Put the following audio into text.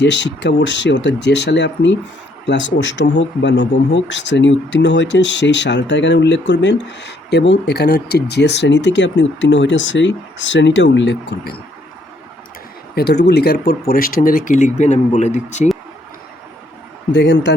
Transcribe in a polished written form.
শিক্ষাবর্ষে অর্থাৎ যে সালে আপনি ক্লাস অষ্টম হোক বা নবম হোক শ্রেণী উত্তীর্ণ হয়েছেন সেই সালটা এখানে উল্লেখ করবেন এবং এখানে হচ্ছে যে শ্রেণী থেকে আপনি উত্তীর্ণ হয়েছেন সেই শ্রেণীটা উল্লেখ করবেন। এতটুকু লেখার পর পরের স্ট্যান্ডার্ডে কী লিখবেন আমি বলে দিচ্ছি। দেখেন, তার